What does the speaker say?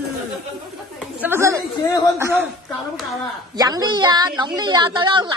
是不是？结婚之后搞了不搞了？阳历呀、农历呀都要来。